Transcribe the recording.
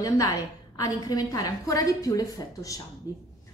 Voglio andare ad incrementare ancora di più l'effetto shabby.